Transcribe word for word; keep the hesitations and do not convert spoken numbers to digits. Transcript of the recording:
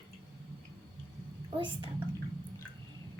Ось так.